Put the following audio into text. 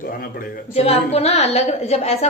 तो आना पड़ेगा। जब आपको ना अलग, जब ऐसा।